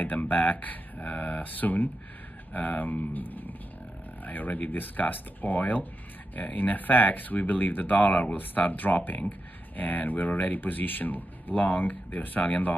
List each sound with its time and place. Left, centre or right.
0.0 s speech: left